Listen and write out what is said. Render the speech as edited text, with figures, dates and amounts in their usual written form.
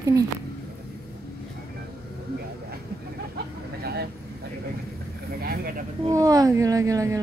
Ini. Wah, gila gila gila.